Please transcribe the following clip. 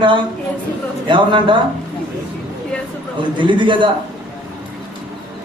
ఎవరినంట? వాళ్ళకి తెలియదు కదా.